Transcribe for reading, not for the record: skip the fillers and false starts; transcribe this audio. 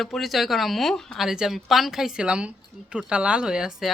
পরিচয় করামু। আর এই যে আমি পান খাইছিলাম, ঠোঁটটা লাল হয়ে আছে।